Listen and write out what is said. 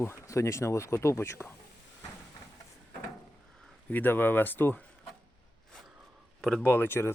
Сонячну воскотопочку від АВВ-100. Придбали через